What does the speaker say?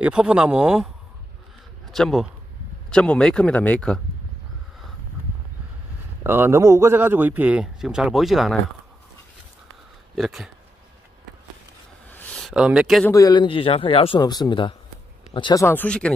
이게 포포나무 전부 메이커입니다. 메이커. 너무 우거져 가지고 잎이 지금 잘 보이지가 않아요. 이렇게 몇 개 정도 열렸는지 정확하게 알 수는 없습니다. 최소한 수십 개는.